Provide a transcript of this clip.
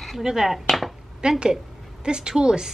Look at that. Bent it. This tool is